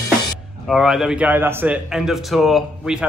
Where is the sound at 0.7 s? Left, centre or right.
Centre.